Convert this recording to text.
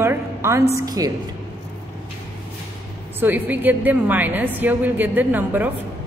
Are unskilled. So if we get them minus, here we'll get the number of